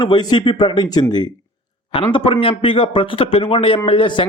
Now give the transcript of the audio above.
YCP ప్రకటించింది. అనంతపురం ఎంపీగా ప్రస్తుత పెనుగొండ ఎమ్మెల్యే.